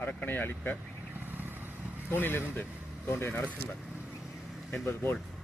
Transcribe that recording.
அரக்கனை அழிக்க தூணிலிருந்து தோன்றிய நரசிம்மர் என்பது போல்.